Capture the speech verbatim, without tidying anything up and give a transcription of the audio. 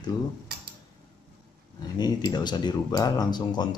Itu. Nah, ini tidak usah dirubah, langsung kontrol.